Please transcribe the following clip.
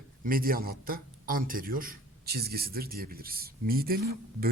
Median hatta anterior çizgisidir diyebiliriz. Midenin